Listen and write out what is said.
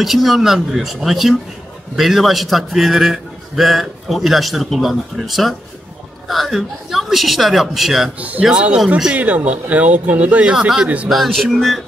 Kim yönlendiriyorsa, ona kim belli başlı takviyeleri ve o ilaçları kullandırıyorsa yani yanlış işler yapmış ya. Yazık olmuş. Sağlıklı değil ama. O konuda Ya ben hemfikiriz bence. şimdi.